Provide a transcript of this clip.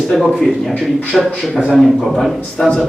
Kwietnia, czyli przed przekazaniem kopalń, stan.